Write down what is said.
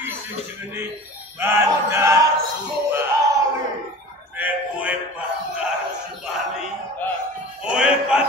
Sing jenenge Bandar Subali. Nek kowe Bandar Subali, kowe.